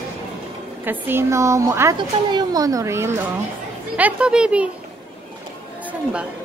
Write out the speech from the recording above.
Casino. Ito pala yung monorail, oh. Eto, baby. Saan ba?